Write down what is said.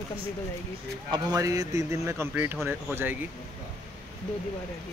Complete हो जाएगी। अब हमारी ये 3 दिन में कंप्लीट हो जाएगी। दो दीवार रह गई।